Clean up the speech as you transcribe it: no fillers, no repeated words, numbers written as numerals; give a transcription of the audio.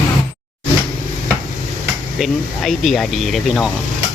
เป็นไอเดียดีเลยพี่น้อง